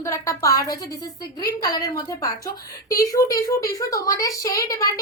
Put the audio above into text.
একটা পাড় রয়েছে। This is green কালারের মধ্যে পাচ্ছ। Tissue tissue tissue, তোমাদের সেই ডিমান্ডিং।